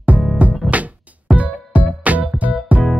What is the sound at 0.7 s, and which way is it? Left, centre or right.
Music, right.